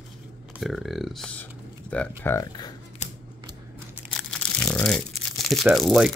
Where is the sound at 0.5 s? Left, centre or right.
Centre.